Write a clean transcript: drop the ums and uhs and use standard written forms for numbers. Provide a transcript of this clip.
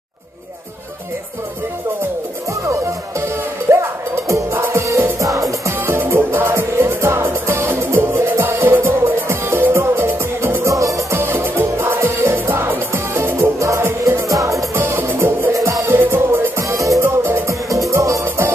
Es Proyecto 1 de la... Ahí está, ahí está, se la llevó el tiburón, el tiburón. Ahí está, ahí está, se la llevó el tiburón, el tiburón.